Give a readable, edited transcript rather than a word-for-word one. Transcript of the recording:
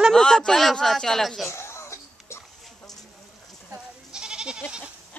हाँ, चलब सब, चलब सब।